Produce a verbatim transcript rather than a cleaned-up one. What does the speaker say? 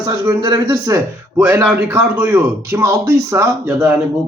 Mesaj gönderebilirse bu Elan Ricardo'yu kim aldıysa ya da hani bu